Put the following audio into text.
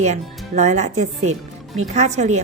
ยนร้อยละ 70 มีค่าเฉลี่ย